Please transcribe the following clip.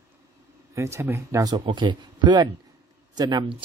ใช่ไหมดาวศุกร์โอเค เพื่อน จะนำ